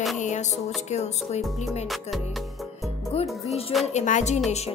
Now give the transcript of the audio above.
रहे या सोच के उसको इम्प्लीमेंट करें। Good visual imagination.